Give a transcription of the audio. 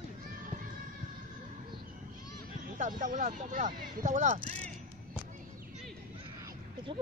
Minta bola, minta bola. Minta bola.